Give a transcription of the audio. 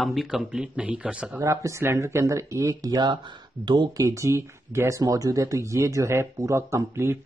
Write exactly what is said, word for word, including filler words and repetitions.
भी कंप्लीट नहीं कर सका। अगर आपके सिलेंडर के अंदर एक या दो केजी गैस मौजूद है तो ये जो है पूरा कंप्लीट।